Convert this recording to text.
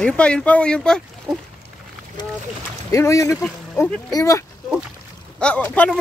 Ayun pa, ayun pa, oh, ayun pa. Oh. Ayun, oh, ayun pa. Oh, ayun pa. Oh. Ah, paano mo